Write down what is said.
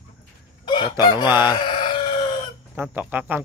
Tab tom no mas tab tom qab qab.